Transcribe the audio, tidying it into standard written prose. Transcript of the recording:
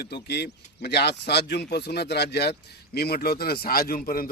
की म्हणजे आज 7 जूनपासूनच राज्यात, मी म्हटलं होतं ना 6 जूनपर्यंत.